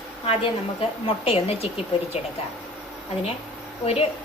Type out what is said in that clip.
ആദ്യം നമുക്ക് മുട്ടയൊന്ന് ചിക്കി പൊരിച്ചെടുക്കാം. അതിന് ഒരു